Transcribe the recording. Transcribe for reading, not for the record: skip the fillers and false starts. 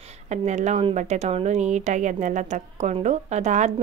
ಅದನ್ನೆಲ್ಲ ಒಂದು ಬಟ್ಟೆ ತೊಗೊಂಡು ನೀಟಾಗಿ ಅದನ್ನೆಲ್ಲ ತಕ್ಕೊಂಡು ಅದಾದಮೇಲೆ.